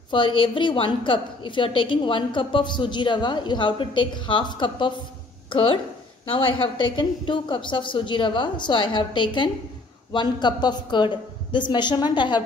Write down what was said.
For every 1 cup, if you are taking 1 cup of Sooji Rava, you have to take half cup of curd. Now I have taken 2 cups of Sooji Rava, so I have taken 1 cup of curd. This measurement I have